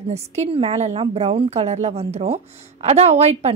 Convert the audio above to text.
இந்த ஸ்கின் மேலெல்லாம் ப்ரௌன் கலரில் வந்துடும். அதை அவாய்ட் பண்ண.